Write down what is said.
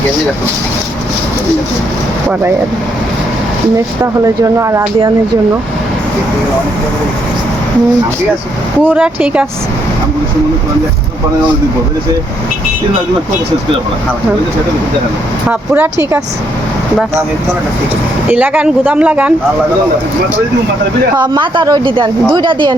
পরাই আর মেফতাহুলের জন্য আর আদিয়ানের জন্য। পুরা ঠিক আছে। হ্যাঁ, পুরা ঠিক আছে। বাস। লাগান, গুদাম লাগান। হ্যাঁ, মাথার ওইটি দেন, দুইটা দিয়েন।